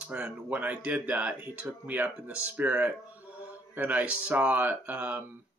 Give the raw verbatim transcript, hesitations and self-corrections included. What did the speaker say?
And when I did that, he took me up in the spirit, and I saw um,